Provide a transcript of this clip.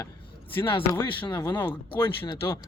Ціна завишена, воно кончене, то.